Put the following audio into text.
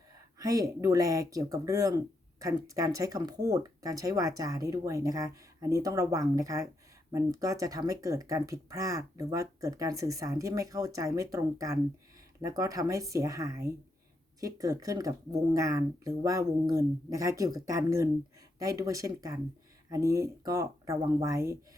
ให้ดูแลเกี่ยวกับเรื่อง การใช้คำพูด การใช้วาจาได้ด้วยนะคะ อันนี้ต้องระวังนะคะ มันก็จะทำให้เกิดการผิดพลาด หรือว่าเกิดการสื่อสารที่ไม่เข้าใจไม่ตรงกัน แล้วก็ทำให้เสียหาย ที่เกิดขึ้นกับวงงานหรือว่าวงเงินนะคะ เกี่ยวกับการเงินได้ด้วยเช่นกัน อันนี้ก็ระวังไว้